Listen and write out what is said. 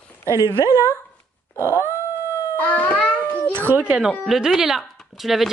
Elle est belle, hein? Oh, trop canon. Le 2, il est là. Tu l'avais déjà.